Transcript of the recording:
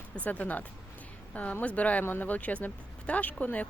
За донат. Ми збираємо на величезну пташку, на яку